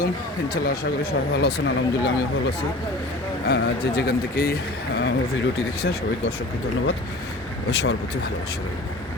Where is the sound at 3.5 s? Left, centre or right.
Left.